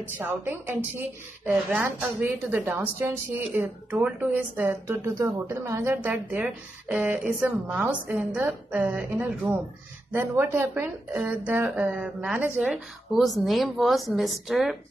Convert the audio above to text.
Shouting, and she ran away to the downstairs. She told to the hotel manager that there is a mouse in a room. Then what happened? The manager, whose name was Mr.